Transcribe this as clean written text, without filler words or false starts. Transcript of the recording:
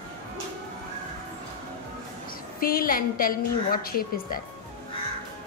Feel and tell me what shape is that.